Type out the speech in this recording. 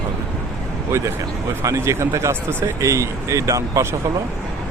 হবে। ওই দেখেন, ওই পানি যেখান থেকে আসতেছে, এই ডান পাশে হলো।